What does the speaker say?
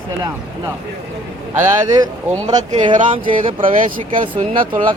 സലാം. അതായത് ഉംറക്ക് ഇഹ്റാം ചെയ്ത് പ്രവേശിക്കൽ സുന്നത്തുള്ള.